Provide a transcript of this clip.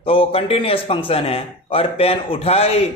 तो वो continuous function है, और पेन उठाई।